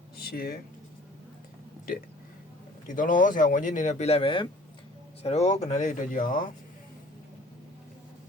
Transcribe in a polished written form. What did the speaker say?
8 1ဒီသုံးလုံးဆရာဝန်ကြီးအနေနဲ့ပေးလိုက်မယ်။ဆရာတို့ကဏ္ဍလေးတွက်ကြည့်အောင်။